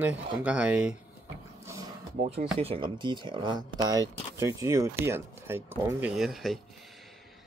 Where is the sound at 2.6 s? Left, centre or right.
Right; by 6.6 s centre.